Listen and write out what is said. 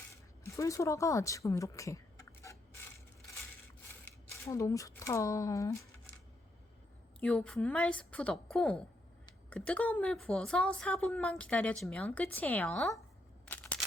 뿔소라가 지금 이렇게. 너무 좋다. 요 분말 스프 넣고 그 뜨거운 물 부어서 4분만 기다려주면 끝이에요.